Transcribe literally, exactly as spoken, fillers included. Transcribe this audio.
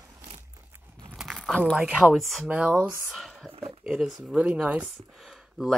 I like how it smells. It is really nice.